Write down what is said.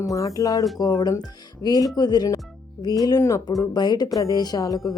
మాట్లాడుకోవడం, వీలున్నప్పుడు బయటి ప్రదేశాలకు.